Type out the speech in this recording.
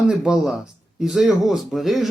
Не баласт, і за його збереження.